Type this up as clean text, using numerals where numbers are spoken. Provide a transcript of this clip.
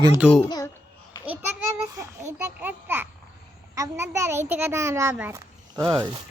কিন্তু। এই টাকাটা আপনাদের, এই টাকাটা আমার বাবার। তাই?